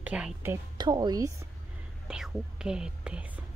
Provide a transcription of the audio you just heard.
Que hay de toys, de juguetes.